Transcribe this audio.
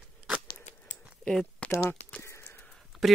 Это